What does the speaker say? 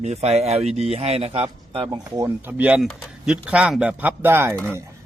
มีไฟ LED ให้นะครับใต้บังโคลนทะเบียนยึดข้างแบบพับได้นี่